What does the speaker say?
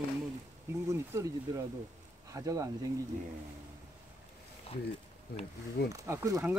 뭐 물건이 떨어지더라도 하자가 안 생기지. 예. 네, 이건 아, 그리고 한.